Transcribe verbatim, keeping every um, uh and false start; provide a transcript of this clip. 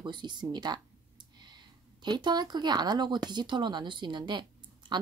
볼 수 있습니다. 데이터는 크게 아날로그, 디지털로 나눌 수 있는데.